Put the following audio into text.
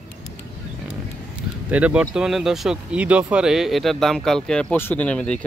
তো এটা বর্তমানে দর্শক ঈদ অফারে এটার দাম কালকে পরশু দিন আমি দেখে।